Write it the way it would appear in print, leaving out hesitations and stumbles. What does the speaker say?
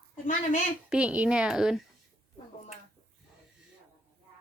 ขึ้นมาหน่อยแม่ ปิ้งอีกแน่เอิญ มันบ่มา